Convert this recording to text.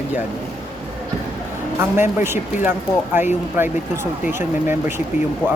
Dyan. Ang membership fee lang po ay yung private consultation, may membership fee yung po.